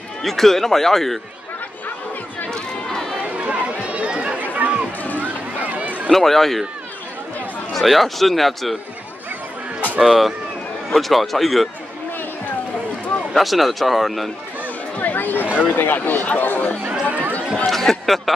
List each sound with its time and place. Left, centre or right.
0.2 s speech: centre
2.5 s crowd: centre
3.3 s run: right
4.4 s run: right
6.1 s speech: centre
7.7 s a man's voice: centre
10.0 s a man's voice: centre
13.3 s a man's voice: centre
15.0 s chatter: left
15.5 s speech: left
17.6 s speech: centre